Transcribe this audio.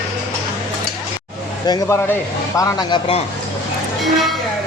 எங்கே பாரா டேய், பாராண்டாங்க அப்புறம்.